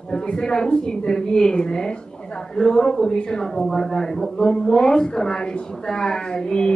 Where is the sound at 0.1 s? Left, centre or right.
Centre.